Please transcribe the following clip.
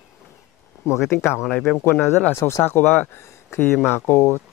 Một cái tình cảm này với em Quân rất là sâu sắc cô bác ạ. Khi mà cô.